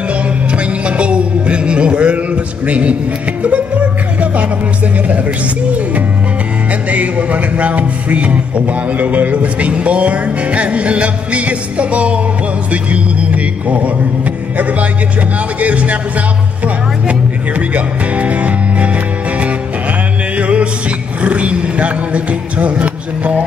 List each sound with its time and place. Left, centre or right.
0.8 s a sound: right
6.9 s a man's voice: right
12.9 s a sound: right
14.6 s a man's voice: right
16.6 s music: right
20.3 s music: right